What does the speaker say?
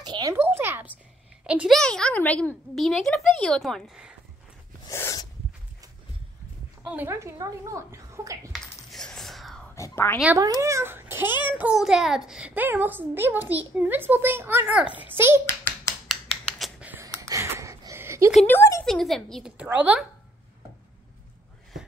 Can pull tabs. And today I'm going to be making a video with one. Only $19.99. Okay. Buy now, buy now. Can pull tabs. They are the invincible thing on earth. See? You can do anything with them. You can throw them.